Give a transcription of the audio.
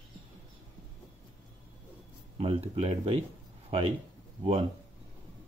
Multiplied by phi 1.